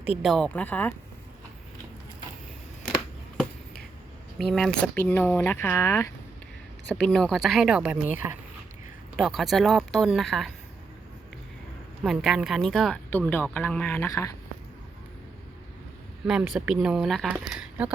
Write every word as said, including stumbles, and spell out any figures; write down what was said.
ติดดอกนะคะ มีแมมสปินโนนะคะ สปินโนเขาจะให้ดอกแบบนี้ค่ะ ดอกเขาจะรอบต้นนะคะ เหมือนกันค่ะ นี่ก็ตุ่มดอกกำลังมานะคะ แมมสปินโนนะคะ แล้วก็